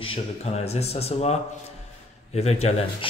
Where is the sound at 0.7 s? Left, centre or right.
Left.